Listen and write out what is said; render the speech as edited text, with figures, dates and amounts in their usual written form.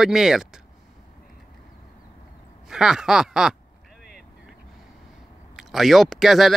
Hogy miért? Ha-ha-ha. A jobb kezed.